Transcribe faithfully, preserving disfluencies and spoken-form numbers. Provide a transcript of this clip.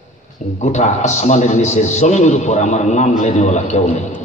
গোটা আসমানের নিচে জমিনের উপর আমার নাম লেনেওয়ালা কেউ নেই।